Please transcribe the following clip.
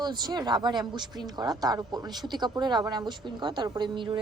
হচ্ছে rubber ambush print করা, তার উপর মানে সুতি কাপড়ের rubber ambush print করা, তার উপরে মিরর।